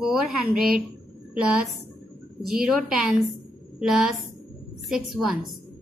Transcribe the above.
400 plus 0 tens plus 6 ones.